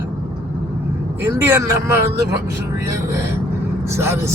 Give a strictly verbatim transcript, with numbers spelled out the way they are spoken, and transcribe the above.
Indian நம்ம வந்து function wear saris.